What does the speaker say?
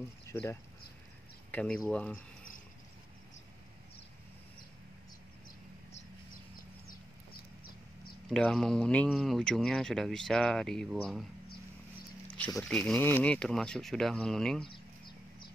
Sudah kami buang. Sudah menguning ujungnya, sudah bisa dibuang. Seperti ini termasuk sudah menguning.